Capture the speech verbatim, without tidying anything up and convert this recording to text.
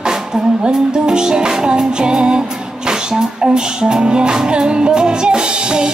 的温度是幻觉，就像二手烟看不见。